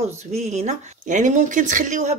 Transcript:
وزوينه، يعني ممكن تخليوها.